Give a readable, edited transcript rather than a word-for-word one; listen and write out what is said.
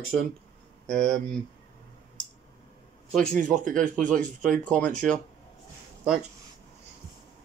Soon. If you like seeing these workout guys, please like, subscribe, comment, share. Thanks.